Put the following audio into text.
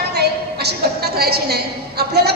नाही, अशी घटना घडायची नाही आपल्याला.